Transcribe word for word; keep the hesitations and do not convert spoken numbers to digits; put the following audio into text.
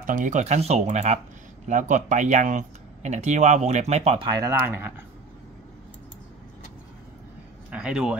ตรงนี้กดขั้นสูงนะครับ แล้วกดไปยังไอ้เนี่ยที่ว่าวงเล็บไม่ปลอดภัยด้านล่างนะฮะ ให้ดู